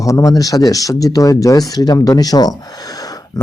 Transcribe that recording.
হনুমানের সাজে সজ্জিত হয়ে জয় শ্রীরাম ধ্বনিসহ।